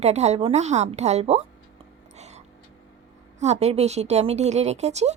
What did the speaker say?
ঢালবো না, হাফ ঢালবো। হাফের বেশিটা আমি ঢেলে রেখেছি।